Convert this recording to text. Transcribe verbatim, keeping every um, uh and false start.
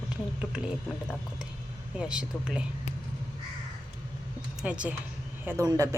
कुठे तुटले, एक मिनटं दाखवते. हे असे तुटले ह्याचे, ह्या दोन डब्या.